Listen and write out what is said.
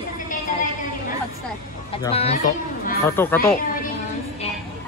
勝ちたい。いや、本当勝とう勝とう。